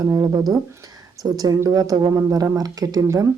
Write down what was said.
ಹೇಳ್ಬೋದು. ಸೊ ಚೆಂಡು ಹೂವು ತೊಗೊಂಬಂದಾರ ಮಾರ್ಕೆಟಿಂದ.